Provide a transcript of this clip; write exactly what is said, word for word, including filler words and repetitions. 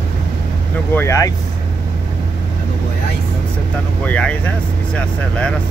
No Goiás. É no Goiás? Quando você tá no Goiás é assim, você acelera.